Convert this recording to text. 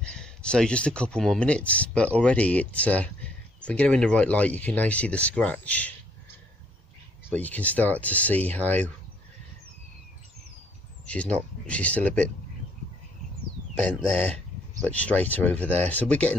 So just a couple more minutes, but already it's if we can get her in the right light, you can now see the scratch, but you can start to see how she's still a bit bent there, but straighter over there. So we're getting